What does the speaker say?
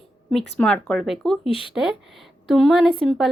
Mix ಮಾಡ್ಕೊಳ್ಬೇಕು. ಇಷ್ಟೇ, ತುಂಬಾ ಸಿಂಪಲ್.